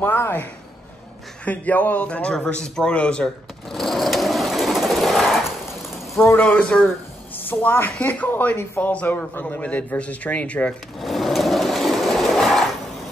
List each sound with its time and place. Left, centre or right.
0.0 s a woman's voice: left
2.3 s a man's voice: centre
3.7 s sewing machine: centre
6.2 s a man's voice: left
7.3 s a woman's voice: left
9.3 s a man's voice: left
11.0 s a sound: centre